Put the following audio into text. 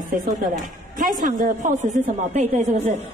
谁受得了？开场的 pose 是什么？背对是不是？